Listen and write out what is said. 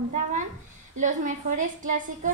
Cantaban los mejores clásicos.